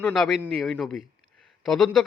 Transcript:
নামেননি ওই নবী। তদন্ত।